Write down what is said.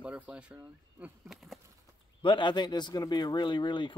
Butterfly shirt on. But I think this is going to be a really, really cool.